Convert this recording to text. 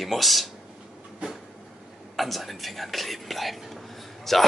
Die muss an seinen Fingern kleben bleiben. So.